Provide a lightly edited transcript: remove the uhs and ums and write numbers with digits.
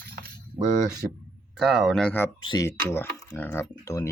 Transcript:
เบอร์19นะครับ4ตัวนะครับตัวนี้